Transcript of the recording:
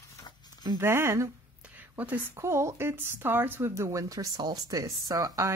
Then, what is cool, it starts with the winter solstice. So I